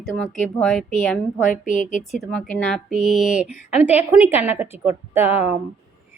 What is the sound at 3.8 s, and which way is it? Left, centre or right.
A woman's voice, centre.